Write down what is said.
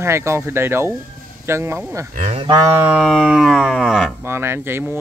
Hai con thì đầy đủ chân móng nè. Bò này anh chị mua.